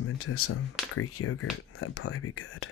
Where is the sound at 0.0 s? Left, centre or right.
Left.